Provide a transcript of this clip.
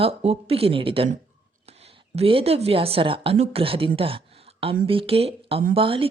ಒಪ್ಪಿಗೆ ನೀಡಿದನು. ವೇದವ್ಯಾಸರ ಅನುಗ್ರಹದಿಂದ ಅಂಬಿಕೆ ಅಂಬಾಲಿಕೆ.